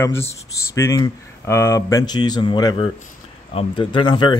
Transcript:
I'm just spinning benches and whatever. They're not very